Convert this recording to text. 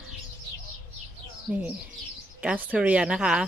นี่ Gasteria นะคะ